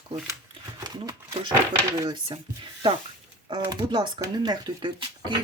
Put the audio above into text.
От. Ну, трошки подивилися. Так, будь ласка, не нехтуйте.